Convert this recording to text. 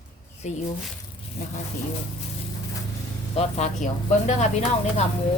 ซีอิ๊ว นะคะซีอิ๊ว ซอสฝาเขียวเบิ่งเด้อค่ะพี่น้องนี่ค่ะหมู